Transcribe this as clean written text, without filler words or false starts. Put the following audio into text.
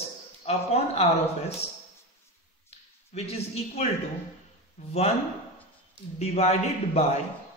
Upon R of S, which is equal to 1 divided by